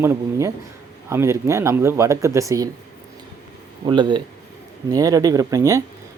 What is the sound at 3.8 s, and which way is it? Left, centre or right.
Speech, centre.